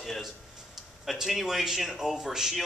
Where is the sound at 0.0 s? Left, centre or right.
Centre.